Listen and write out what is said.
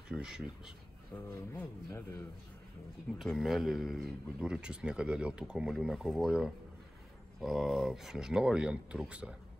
Kokių išvykusių? Nu, Meli, Nu, tai Meli, Guduričius niekada dėl tų kamuolių nekovojo. Aš nežinau, ar jiem trūksta.